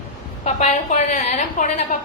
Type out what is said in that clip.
পাপা এরম করে না, এরম করে না পাপা।